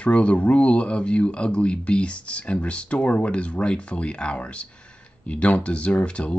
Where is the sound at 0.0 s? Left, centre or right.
Left.